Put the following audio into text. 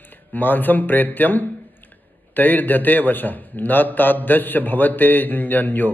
मांसं प्रेत्यं तैर्धते वशः न तादृश भवतेऽन्यो।